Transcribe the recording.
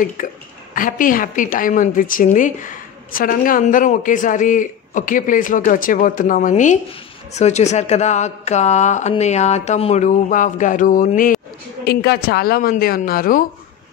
Like happy happy time అనిపించింది. సడన్గా అందరం ఒకేసారి ఒకే ప్లేస్లోకి వచ్చేపోతున్నామని. సో చూసారు కదా, అక్క, అన్నయ్య, తమ్ముడు, బాబు గారు, ఇంకా చాలామంది ఉన్నారు.